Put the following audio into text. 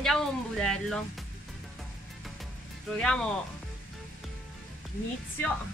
Andiamo un budello. Proviamo inizio.